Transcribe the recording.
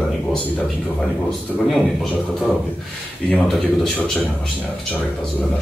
Głosu i dubbingowanie, po prostu tego nie umiem, bo rzadko to robię. I nie mam takiego doświadczenia właśnie jak Czarek Pazura na